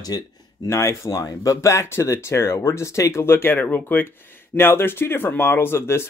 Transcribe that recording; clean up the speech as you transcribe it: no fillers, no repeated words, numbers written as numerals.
Knife line. But back to the Terra. We'll just take a look at it real quick. Now, there's two different models of this.